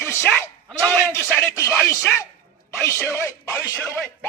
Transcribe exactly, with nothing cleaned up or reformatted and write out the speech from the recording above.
एकवीसशे, सव्वा एकवीस, साडे एकवीस, बावीसशे, बावीसशे रुपये, बावीसशे रुपये.